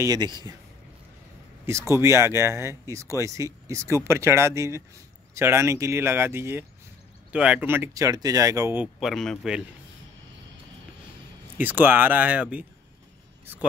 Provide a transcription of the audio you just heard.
ये देखिए इसको भी आ गया है। इसको ऐसी इसके ऊपर चढ़ाने के लिए लगा दीजिए तो ऑटोमेटिक चढ़ते जाएगा वो ऊपर में बेल। इसको आ रहा है अभी, इसको।